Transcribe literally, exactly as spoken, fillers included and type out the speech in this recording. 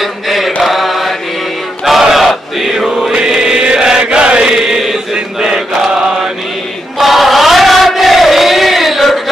जिंदगानी, तड़पती हुई रह गई जिंदगानी। बाहर आते ही लुट।